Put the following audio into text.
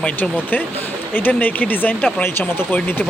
হোয়াইটের মধ্যে। এইটার নেকি ডিজাইনটা আপনারা ইচ্ছা মতো করে নিতে।